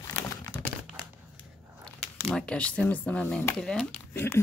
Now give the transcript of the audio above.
Makyaj temizleme mendili.